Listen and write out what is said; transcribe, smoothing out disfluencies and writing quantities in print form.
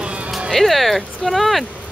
Hey there, what's going on?